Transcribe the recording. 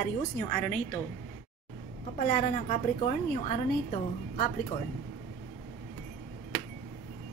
Sagittarius ngayong araw na ito. Kapalaran ng Capricorn ngayong araw na ito. Capricorn.